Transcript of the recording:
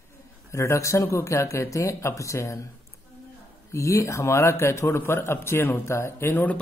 Reduction को क्या कहते हैं? अपचयन। ये हमारा कैथोड पर अपचयन होता है, एनोड।